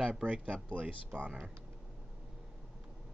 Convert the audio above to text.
I break that blaze spawner?